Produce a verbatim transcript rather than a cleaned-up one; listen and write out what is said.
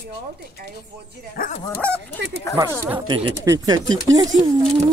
Ontem, aí eu vou direto. Vem aqui, vem aqui.